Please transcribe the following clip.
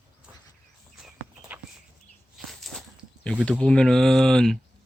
여기도 보면은.